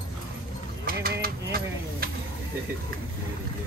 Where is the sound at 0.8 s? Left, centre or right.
Right.